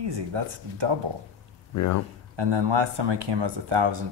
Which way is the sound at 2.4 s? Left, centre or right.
Right.